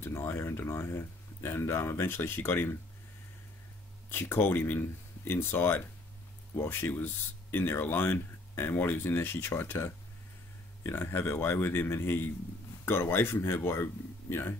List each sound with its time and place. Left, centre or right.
0.0 s speech: left
4.1 s speech: left